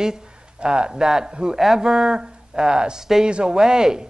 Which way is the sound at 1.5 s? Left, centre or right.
Centre.